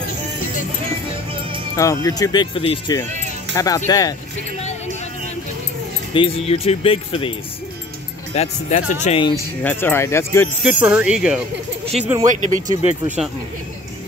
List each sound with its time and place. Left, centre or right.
2.0 s speech: centre
6.1 s speech: left
8.4 s speech: left
9.6 s speech: centre
10.6 s speech: centre
12.3 s speech: right